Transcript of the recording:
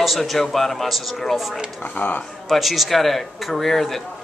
Also Joe Bonamassa's girlfriend. But she's got a career that